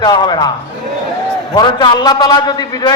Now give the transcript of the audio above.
দেওয়া হবে না। বরঞ্চ আল্লাহ তাআলা যদি বিজয়।